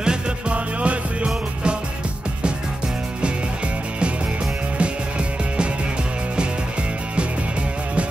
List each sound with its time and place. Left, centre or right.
0.0 s music: right